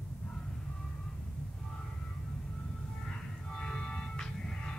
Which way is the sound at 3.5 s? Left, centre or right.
Centre.